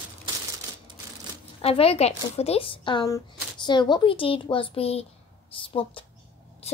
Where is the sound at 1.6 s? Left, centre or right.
Left.